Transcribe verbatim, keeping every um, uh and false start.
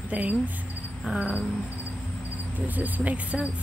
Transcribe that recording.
things. Um, does this make sense?